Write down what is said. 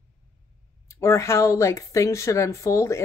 Or how like things should unfold.